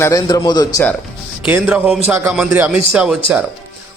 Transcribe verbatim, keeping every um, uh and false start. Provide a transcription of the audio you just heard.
నరేంద్ర మోదీ వచ్చారు. కేంద్ర హోంశాఖ మంత్రి అమిత్ షా వచ్చారు.